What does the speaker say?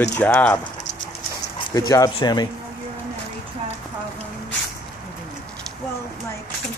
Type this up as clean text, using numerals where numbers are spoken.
Good job. Good job, Sammy. Urinary tract problems. Well, like some.